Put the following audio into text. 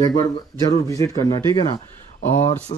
एक बार ज़रूर विजिट करना, ठीक है ना। और।